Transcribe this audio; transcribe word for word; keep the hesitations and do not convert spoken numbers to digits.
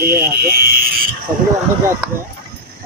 यहाँ से, सब लोग अंदर जा चुके हैं।